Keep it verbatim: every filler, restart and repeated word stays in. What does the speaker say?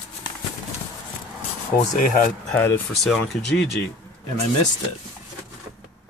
Jose had, had it for sale on Kijiji, and I missed it.